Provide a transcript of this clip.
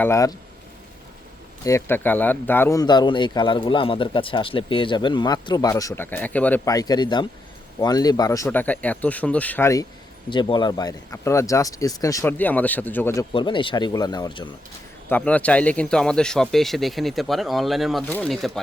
Colour, এই একটা colour, দারুণ দারুণ এই কালারগুলো আমাদের কাছে আসলে পেয়ে যাবেন মাত্র 1200 টাকা, একেবারে পাইকারি দাম, অনলি 1200 টাকা। এত সুন্দর শাড়ি যে বলার বাইরে। আপনারা জাস্ট স্ক্রিনশট দিয়ে আমাদের সাথে যোগাযোগ করবেন এই শাড়িগুলো নেওয়ার জন্য। তো আপনারা চাইলে কিন্তু আমাদের শপে এসে দেখে নিতে পারেন, অনলাইনের মাধ্যমেও নিতে পারেন।